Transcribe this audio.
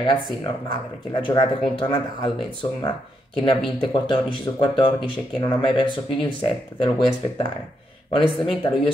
Ragazzi, è normale, perché la giocata contro Nadal, insomma, che ne ha vinte 14 su 14 e che non ha mai perso più di un set, te lo puoi aspettare. Ma onestamente allo US